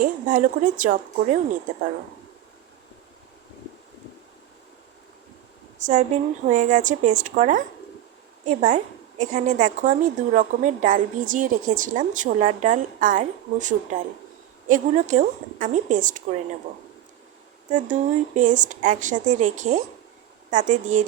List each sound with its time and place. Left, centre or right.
0.0 s a woman's voice: right
5.8 s a woman's voice: right
8.6 s a woman's voice: right
17.7 s a woman's voice: right